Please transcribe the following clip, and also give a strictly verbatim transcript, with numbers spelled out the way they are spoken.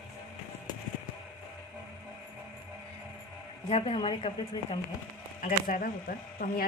यहाँ पे हमारे कपड़े थोड़े कम हैं, अगर ज़्यादा होता तो हम यहाँ।